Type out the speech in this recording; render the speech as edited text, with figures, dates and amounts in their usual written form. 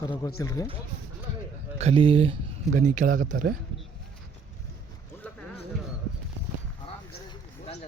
ಗೊತ್ತಿಲ್ಲ ರೀ. ಕಲಿ ಗನಿ ಕೇಳಾಕತ್ತಾರೆ.